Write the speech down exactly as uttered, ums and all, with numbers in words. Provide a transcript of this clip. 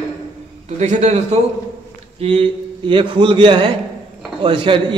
तो देख सकते हैं दोस्तों कि ये खुल गया है और इसका।